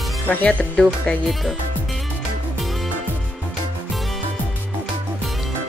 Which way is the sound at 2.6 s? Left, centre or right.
Centre.